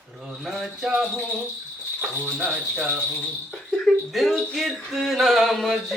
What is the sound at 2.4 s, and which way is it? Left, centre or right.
Speech, centre.